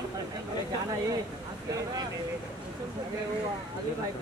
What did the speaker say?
जाना ये।